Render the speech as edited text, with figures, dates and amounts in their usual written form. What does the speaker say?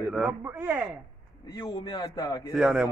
Yeah. You, mi a talk. See, and dem.